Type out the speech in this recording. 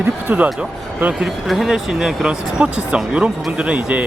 드리프트도 하죠. 그런 드리프트를 해낼 수 있는 그런 스포츠성, 이런 부분들은 이제